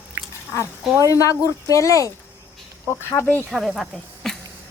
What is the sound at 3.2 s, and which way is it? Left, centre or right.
Speech, left.